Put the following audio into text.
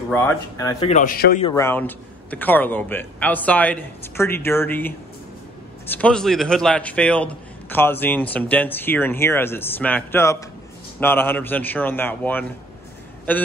Garage, and I figured I'll show you around the car a little bit. Outside, it's pretty dirty. Supposedly the hood latch failed, causing some dents here and here as it smacked up. Not 100% sure on that one. Other